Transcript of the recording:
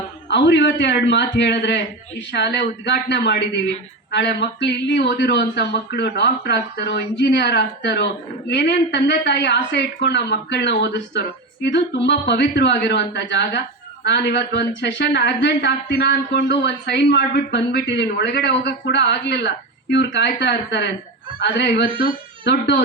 ಅವ್ರು ಇವತ್ತು ಎರಡು ಮಾತು ಹೇಳಿದ್ರೆ, ಈ ಶಾಲೆ ಉದ್ಘಾಟನೆ ಮಾಡಿದೀವಿ, ನಾಳೆ ಮಕ್ಳು ಇಲ್ಲಿ ಓದಿರುವಂಥ ಮಕ್ಕಳು ಡಾಕ್ಟರ್ ಆಗ್ತಾರೋ, ಇಂಜಿನಿಯರ್ ಆಗ್ತಾರೋ, ಏನೇನು ತಂದೆ ತಾಯಿ ಆಸೆ ಇಟ್ಕೊಂಡು ಆ ಮಕ್ಕಳನ್ನ ಓದಿಸ್ತಾರೋ, ಇದು ತುಂಬಾ ಪವಿತ್ರವಾಗಿರುವಂಥ ಜಾಗ. ನಾನು ಇವತ್ತು ಒಂದು ಸೆಷನ್ ಅರ್ಜೆಂಟ್ ಆಗ್ತೀನಾ ಅನ್ಕೊಂಡು ಒಂದು ಸೈನ್ ಮಾಡ್ಬಿಟ್ಟು ಬಂದ್ಬಿಟ್ಟಿದ್ದೀನಿ. ಒಳಗಡೆ ಹೋಗಕ್ ಕೂಡ ಆಗ್ಲಿಲ್ಲ, ಇವ್ರು ಕಾಯ್ತಾ ಇರ್ತಾರೆ ಅಂತ. ಆದ್ರೆ ಇವತ್ತು ದೊಡ್ಡ.